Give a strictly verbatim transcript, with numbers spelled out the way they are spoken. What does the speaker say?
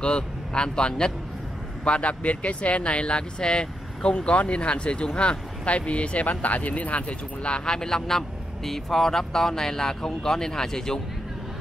Cơ an toàn nhất. Và đặc biệt cái xe này là cái xe không có niên hạn sử dụng ha. Thay vì xe bán tải thì niên hạn sử dụng là hai mươi lăm năm, thì Ford Raptor này là không có niên hạn sử dụng.